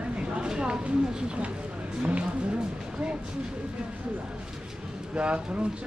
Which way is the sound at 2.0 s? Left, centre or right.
Right.